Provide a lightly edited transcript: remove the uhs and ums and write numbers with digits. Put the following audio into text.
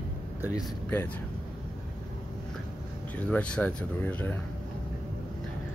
35. Через 2 часа отсюда уезжаю.